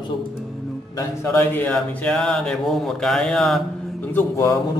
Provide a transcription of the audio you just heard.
Đây, sau đây thì mình sẽ demo một cái ứng dụng của module.